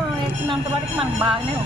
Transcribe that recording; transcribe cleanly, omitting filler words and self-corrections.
ఎక్కినంత వరకు మనకు బాగానే.